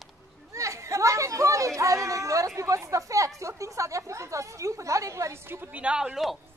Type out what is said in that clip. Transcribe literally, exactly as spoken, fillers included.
You can call each other and ignore us because it's the facts. You think South Africans are stupid. Not everybody's stupid. We know our law.